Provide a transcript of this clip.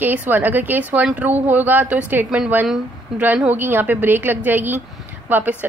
Case 1, अगर case 1 true होगा तो स्टेटमेंट 1 रन होगी, यहाँ पे ब्रेक लग जाएगी, वापस।